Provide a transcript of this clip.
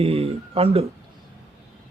Pandu.